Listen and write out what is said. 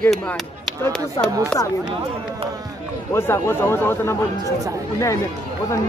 Ke manje. Cacisa musa ke manje. Woza woza woza woza namba msitha. Unene woza.